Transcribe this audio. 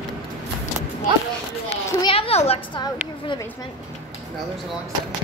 Can we have the Alexa out here for the basement? No, there's an Alexa.